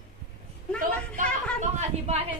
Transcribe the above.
ต้องอธิบายให้